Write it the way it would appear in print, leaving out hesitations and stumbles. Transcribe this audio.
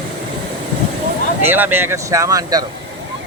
నీలమేఘ శ్యామ అంటారు.